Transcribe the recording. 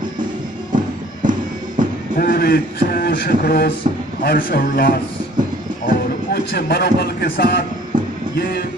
पूरे जोश खरोश, हर्ष और उल्लास और उच्च मनोबल के साथ ये।